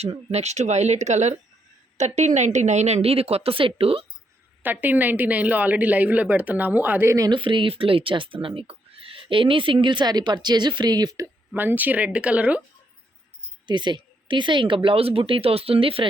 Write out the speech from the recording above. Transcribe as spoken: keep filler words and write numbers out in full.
Next violet colour, thirteen ninety nine అండి. ఇది కొత్త set. Thirteen ninety నైన్లో ఆల్రెడీ లైవ్లో పెడుతున్నాము. అదే నేను ఫ్రీ గిఫ్ట్లో ఇచ్చేస్తున్నా మీకు. Any single saree purchase, free gift. మంచి రెడ్ కలరు. తీసే తీసే. ఇంకా బ్లౌజ్ బుటీతో వస్తుంది, ఫ్రెష్.